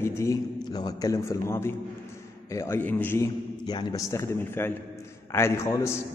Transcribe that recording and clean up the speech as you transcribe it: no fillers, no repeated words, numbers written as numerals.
ed لو هتكلم في الماضي، ing، يعني بستخدم الفعل عادي خالص.